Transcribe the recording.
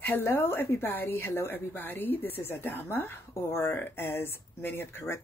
Hello, everybody. Hello, everybody. This is Adama, or as many have correctly